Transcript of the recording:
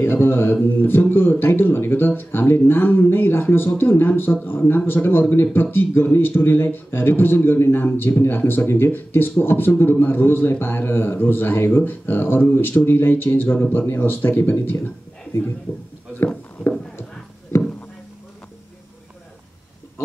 अब फिल्मको टाइटल भनेको त हामीले नाम नै राख्न सक्थ्यौँ, नामको सट्टामा अरू कुनै प्रतीक गर्ने, स्टोरीलाई रिप्रेजेन्ट गर्ने नाम जे पनि राख्न सकिन्थ्यो। त्यसको अप्सनको रूपमा रोजलाई पाएर रोज राखेको, अरू स्टोरीलाई चेन्ज गर्नुपर्ने अवस्था केही पनि थिएन। Thank you. हजुर।